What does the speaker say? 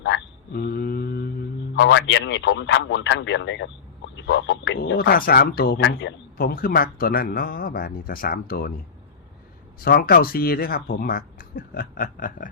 นะ เพราะว่าเดือนนี้ผมทำบุญทั้งเดือนเลยครับ ผมสิบอกผมเป็น โอ้ ถ้าสามตัวผม ทั้งเดือน ผมคือมักตัวนั้นเนาะ บาดนี้ถ้าสามตัวนี่ 294 เด้อครับ ผมมัก